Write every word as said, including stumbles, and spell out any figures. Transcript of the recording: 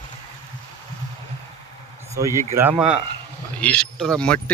So ಈ ಗ್ರಾಮ ಇಷ್ಟರ ಮಟ್ಟಿಗೆ.